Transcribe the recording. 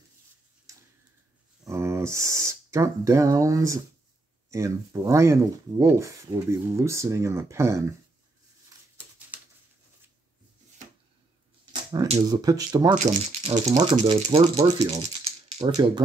Scott Downs and Brian Wolf will be loosening in the pen. All right, here's the pitch to Marcum, or from Marcum to Barfield. Barfield.